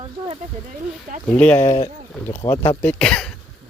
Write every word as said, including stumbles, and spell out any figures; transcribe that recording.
Cũng lia khó thắp bích.